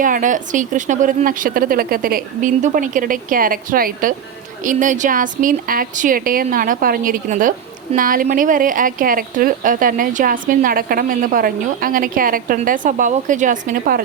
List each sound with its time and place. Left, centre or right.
0.0 s speech: right